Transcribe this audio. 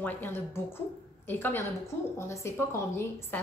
Il y en a beaucoup. Et comme il y en a beaucoup, on ne sait pas combien ça